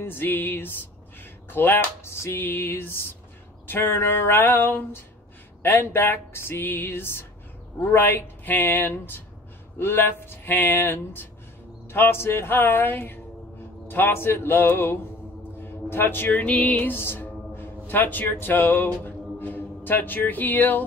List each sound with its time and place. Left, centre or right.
0.0 s speech: left
1.5 s a sound: left
7.9 s speech: left
9.8 s a sound: left
15.6 s music: left
18.3 s speech: left
19.0 s music: left